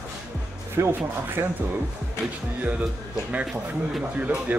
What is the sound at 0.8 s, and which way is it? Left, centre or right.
Speech, right.